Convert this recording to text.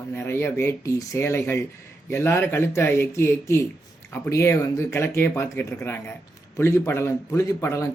நிறைய வேட்டி சேலைகள், எல்லாரும் கழுத்தை எக்கி எக்கி அப்படியே வந்து கிழக்கே பார்த்துக்கிட்டு இருக்கிறாங்க. புழுதி படலம்.